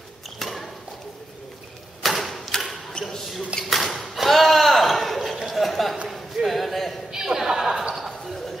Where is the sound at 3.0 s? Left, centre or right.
Centre.